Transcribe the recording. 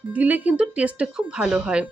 দিলে কিন্তু টেস্টটা খুব ভালো হয়।